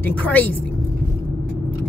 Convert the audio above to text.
Crazy.